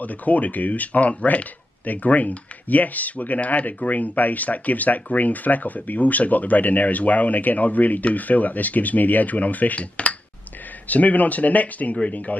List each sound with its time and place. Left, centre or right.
0.0 s speech: left